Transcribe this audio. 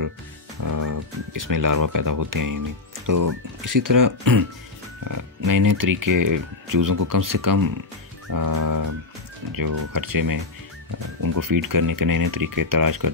इसमें लार्वा पैदा होते हैं या नहीं। तो इसी तरह नए नए तरीके चूज़ों को कम से कम जो खर्चे में उनको फीड करने के नए नए तरीके तलाश कर।